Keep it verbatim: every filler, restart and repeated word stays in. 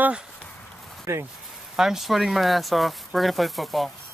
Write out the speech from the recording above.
I'm sweating my ass off. We're gonna play football.